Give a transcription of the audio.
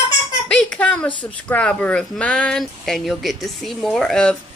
Become a subscriber of mine and you'll get to see more of